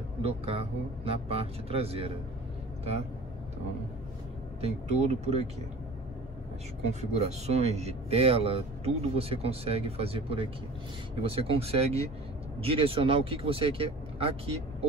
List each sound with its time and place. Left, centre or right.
0.2 s speech: right
4.6 s speech: right
6.9 s speech: right